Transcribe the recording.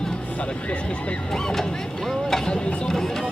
Ça la caisse. Ouais.